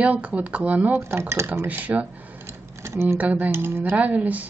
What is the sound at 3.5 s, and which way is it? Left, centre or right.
Speech, right.